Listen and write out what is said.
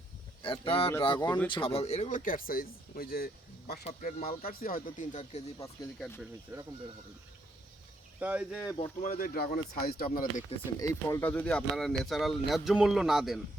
একটা ড্রাগন স্বাভাবিক, এগুলো ক্যাট সাইজ, ওই যে 5-7 ক্যাট মাল কাটছি, হয়তো 3-4 KG 5 KG cat বের হয়েছে, এরকম বের হবে। তাই যে বর্তমানে যে ড্রাগনের সাইজটা আপনারা দেখতেছেন, এই ফলটা যদি আপনারা ন্যাচারাল ন্যায্য মূল্য না দেন,